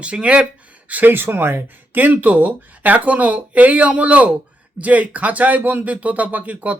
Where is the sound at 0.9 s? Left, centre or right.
Right.